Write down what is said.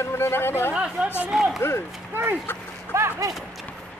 Mo na ng ano, ha? Hey.